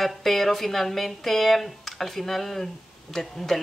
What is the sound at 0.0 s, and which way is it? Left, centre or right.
Speech, centre.